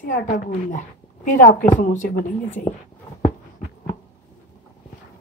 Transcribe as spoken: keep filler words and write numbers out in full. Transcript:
आटा गूंदना है, फिर आपके समोसे बनेंगे सही।